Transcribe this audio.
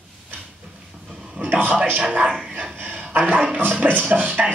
Und doch aber ich allein, allein auf bester Stelle.